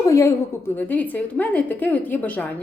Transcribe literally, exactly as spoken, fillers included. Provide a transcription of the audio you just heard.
Я його купила? Дивіться, от у мене таке от є бажання.